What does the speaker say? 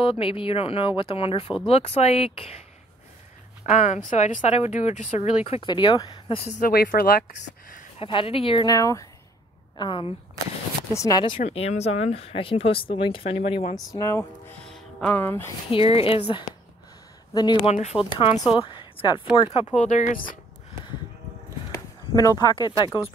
Maybe you don't know what the Wonderfold looks like. So I just thought I would do just a really quick video. This is the Wafer Lux. I've had it a year now. This net is from Amazon. I can post the link if anybody wants to know. Here is the new Wonderfold console. It's got 4 cup holders, middle pocket that goes